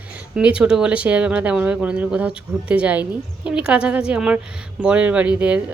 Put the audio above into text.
মেয়ে ছোটো বলে সেভাবে আমরা তেমনভাবে কোনোদিনও কোথাও ঘুরতে যাইনি। এমনি কাছাকাছি আমার বরের বাড়িতে।